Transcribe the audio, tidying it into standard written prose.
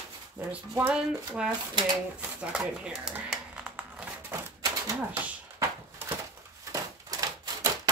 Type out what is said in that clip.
There's one last thing stuck in here. Gosh.